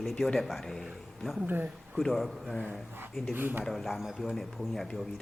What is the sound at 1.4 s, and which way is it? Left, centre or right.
Speech, right.